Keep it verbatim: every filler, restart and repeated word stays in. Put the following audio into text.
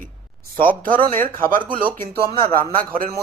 সব ধরনের খাবারগুলো কিন্তু আমরা রান্নাঘরের মধ্যে।